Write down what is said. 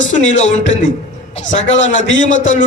నీలో ఉంటుంది. సకల నదీమతలు.